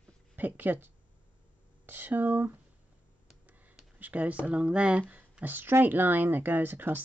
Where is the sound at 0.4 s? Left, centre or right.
Right.